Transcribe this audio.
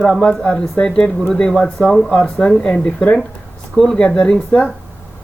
Dramas are recited. Gurudeva's song are sung and different school gatherings.